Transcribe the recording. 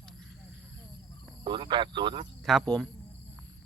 080 ครับผม